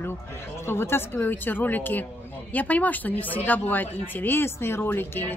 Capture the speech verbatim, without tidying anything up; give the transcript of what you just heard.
Что вытаскиваю эти ролики. Я понимаю, что не всегда бывают интересные ролики.